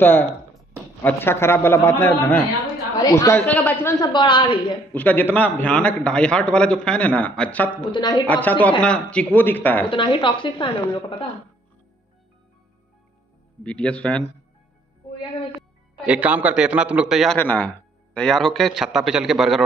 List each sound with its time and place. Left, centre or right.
0.0 s a man's voice: centre
4.9 s a man's voice: centre
7.7 s a woman's voice: centre
8.3 s a man's voice: centre
9.8 s a woman's voice: left
13.7 s a man's voice: centre
16.1 s a man's voice: centre